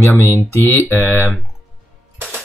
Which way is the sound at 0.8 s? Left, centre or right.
Left.